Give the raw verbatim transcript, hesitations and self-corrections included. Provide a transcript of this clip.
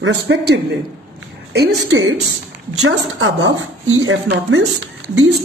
Respectively. In states just above E F naught, means these.